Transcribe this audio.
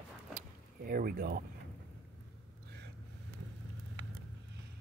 Here we go.